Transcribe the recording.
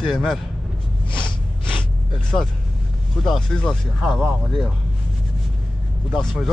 TMR. E sad, kuda se izlazi? Aha, vamo lijevo. Kuda smo i